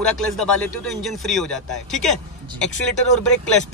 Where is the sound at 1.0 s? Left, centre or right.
Centre.